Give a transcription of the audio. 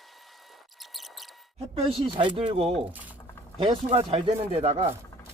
햇볕이 잘 들고 배수가 잘 되는 데다가